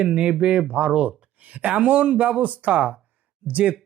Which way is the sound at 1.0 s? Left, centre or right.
Right.